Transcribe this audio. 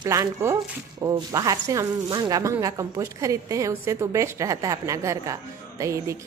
Plant को वो बाहर से हम महंगा महंगा कंपोस्ट खरीदते हैं, उससे तो बेस्ट रहता है अपना घर का। तो ये देखिए।